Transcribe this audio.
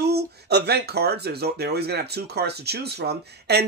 Event cards. They're always going to have two cards to choose from, and